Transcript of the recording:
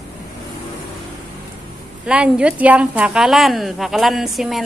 Lanjut yang bakalan simen.